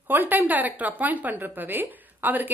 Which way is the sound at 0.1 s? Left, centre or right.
Right.